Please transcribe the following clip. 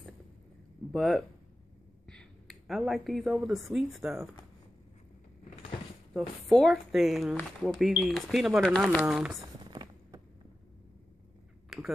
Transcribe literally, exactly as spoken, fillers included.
But I like these over the sweet stuff. The fourth thing will be these peanut butter num noms. Because